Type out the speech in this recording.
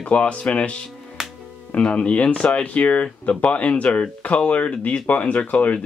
Gloss finish. And on the inside here, the buttons are colored. These buttons are colored.